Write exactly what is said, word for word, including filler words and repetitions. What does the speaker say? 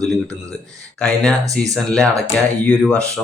കിട്ടുന്നത്. കഴിഞ്ഞ സീസണിലെ അടയ്ക്ക ഈ ഒരു വർഷം.